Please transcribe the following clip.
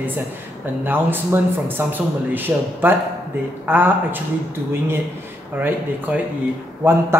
It's an announcement from Samsung Malaysia, but they are actually doing it. Alright, they call it the One.